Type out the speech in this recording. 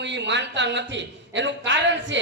એ માનતા નથી. એનું કારણ છે.